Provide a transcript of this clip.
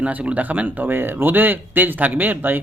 সেগুলো দেখাবেন। তবে রোদে তেজ থাকবে, তাই।